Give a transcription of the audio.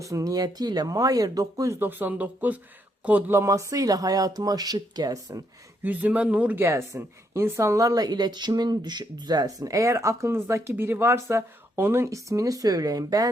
Niyetiyle Mayer 999 kodlamasıyla hayatıma ışık gelsin. Yüzüme nur gelsin. İnsanlarla iletişimin düzelsin. Eğer aklınızdaki biri varsa onun ismini söyleyin. Ben